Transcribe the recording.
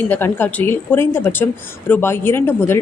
இந்த கண்காட்சியில் குறைந்தபட்சம் ரூபாய் 2 முதல்.